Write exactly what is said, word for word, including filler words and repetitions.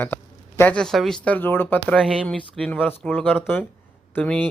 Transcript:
त्याचे सविस्तर जोडपत्र हे मी स्क्रीनवर स्क्रोल करतोय, तुम्ही.